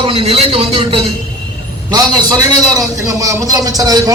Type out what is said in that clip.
நிலைக்கு வந்துவிட்டது. நாங்கள் சொல்லினே எங்க முதலமைச்சர்.